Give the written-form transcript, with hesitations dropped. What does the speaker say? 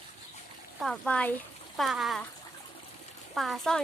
ต่อไปปลาซ่อน